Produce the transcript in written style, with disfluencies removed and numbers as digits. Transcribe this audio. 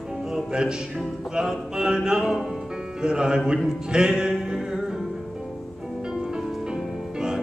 I'll bet you thought by now that I wouldn't care. But